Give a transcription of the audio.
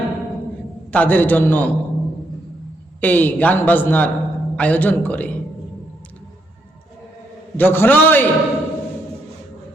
তাদের জন্য এই গান বাজনার আয়োজন করে। যখনই।